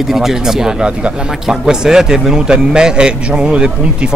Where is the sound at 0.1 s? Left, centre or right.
Centre.